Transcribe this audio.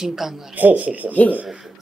館があるんですけれども。ほうほうほうほう。